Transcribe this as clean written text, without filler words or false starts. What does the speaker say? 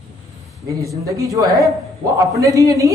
मेरी जिंदगी जो है वो अपने लिए नहीं।